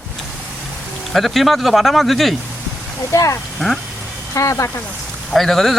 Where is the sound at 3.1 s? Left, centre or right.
Left.